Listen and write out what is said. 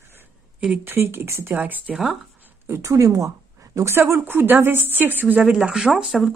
électrique, etc., etc., tous les mois. Donc, ça vaut le coup d'investir, si vous avez de l'argent, ça vaut le